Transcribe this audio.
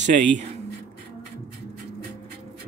See.